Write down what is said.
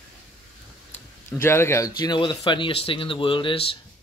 Angelica, do you know what the funniest thing in the world is?